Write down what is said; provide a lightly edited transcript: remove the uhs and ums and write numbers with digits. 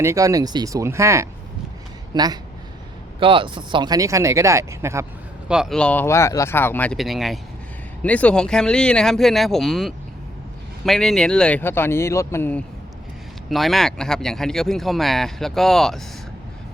นี้ก็ 1405 นะ ก็สองคันนี้คันไหนก็ได้นะครับ ก็รอว่าราคาออกมาจะเป็นยังไง ในส่วนของ Camry นะครับเพื่อนนะผม ไม่ได้เน้นเลย เพราะตอนนี้รถมัน น้อยมากนะครับ อย่างคันนี้ก็เพิ่งเข้ามา แล้วก็